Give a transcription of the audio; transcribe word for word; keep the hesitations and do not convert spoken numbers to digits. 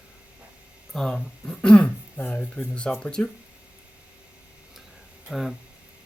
а, е, відповідних запитів. Е,